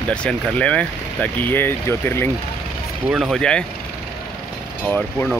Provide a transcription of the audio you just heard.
दर्शन कर लेवें ताकि ये ज्योतिर्लिंग पूर्ण हो जाए और पूर्ण।